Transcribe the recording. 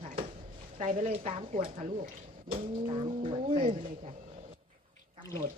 ค่ะ ใส่ไปเลย3 ขวดค่ะลูก3 ขวดใส่ไปเลยจ้ะ กำหนด